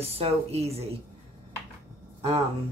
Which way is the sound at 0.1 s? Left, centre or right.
Right.